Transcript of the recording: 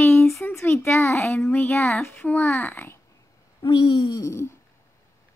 Since we died, we gotta fly. Wee.